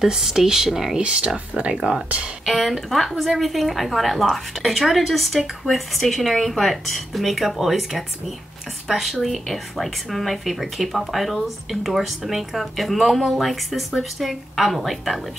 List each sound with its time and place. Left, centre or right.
0.0 s speech: centre
0.9 s speech: right
1.8 s speech: centre
2.4 s speech: centre